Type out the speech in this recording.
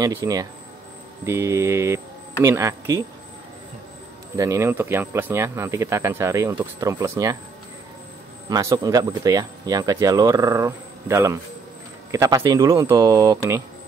Di sini ya, di min aki. Dan ini untuk yang plusnya, nanti kita akan cari untuk strom plusnya masuk enggak begitu ya, yang ke jalur dalam. Kita pastiin dulu untuk ini.